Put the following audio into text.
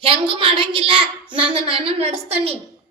ಹೆಂಗ ಮಾಡಂಗಿಲ್ಲ, ನಾನು ನಡೆಸ್ತಾನಿ.